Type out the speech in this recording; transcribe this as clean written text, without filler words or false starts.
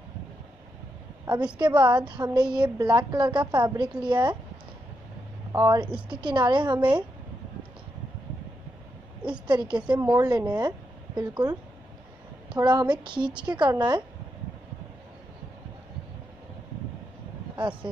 अब इसके बाद हमने ये ब्लैक कलर का फैब्रिक लिया है और इसके किनारे हमें इस तरीके से मोड़ लेने हैं, बिल्कुल थोड़ा हमें खींच के करना है ऐसे।